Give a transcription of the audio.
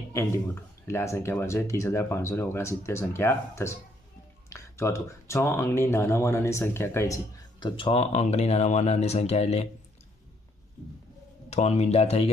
એનાથી મોટું. એટલે આ સંખ્યા બનશે 30,569 સંખ્યા થશે. ચોથું, 6 અંકની નાનામાં નાની સંખ્યા કઈ છે? તો 6 અંકની નાનામાં નાની સંખ્યા એટલે 3 મીંડા થઈ ગયા.